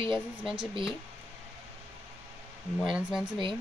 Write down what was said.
Be as it's meant to be. When it's meant to be.